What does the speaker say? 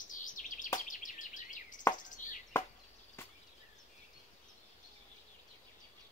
(no speech)